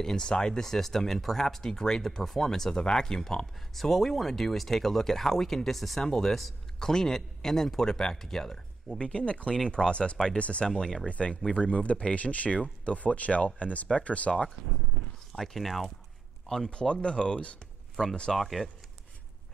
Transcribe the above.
Inside the system and perhaps degrade the performance of the vacuum pump. So what we want to do is take a look at how we can disassemble this, clean it, and then put it back together. We'll begin the cleaning process by disassembling everything. We've removed the patient shoe, the foot shell, and the Spectra sock. I can now unplug the hose from the socket.